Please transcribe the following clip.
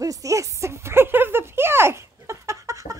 Lucia's afraid of the pig.